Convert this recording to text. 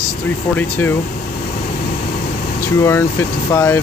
342, 255.